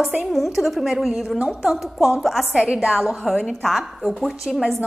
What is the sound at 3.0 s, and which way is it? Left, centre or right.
A woman's voice, centre.